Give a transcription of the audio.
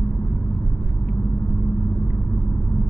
(no speech)